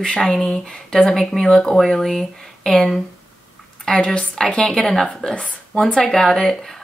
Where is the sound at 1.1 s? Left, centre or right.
Centre.